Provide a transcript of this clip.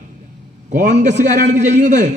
കോൺഗ്രസ്സുകാരാണ് ഇത് ചെയ്യുന്നത്.